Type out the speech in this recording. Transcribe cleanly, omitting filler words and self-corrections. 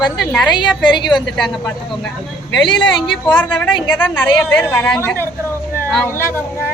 வந்து நிறைய பெருகி வந்துட்டாங்க பார்த்துக்கோங்க. வெளியில எங்கேயும் போறதை விட இங்கே தான் நிறைய பேர் வராங்க. இல்லாதவங்க.